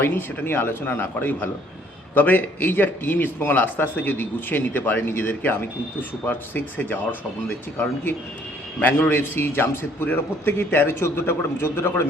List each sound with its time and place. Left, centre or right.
0.0 s a man's voice: left
8.8 s a man's voice: left